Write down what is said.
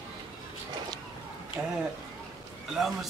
Allahumma.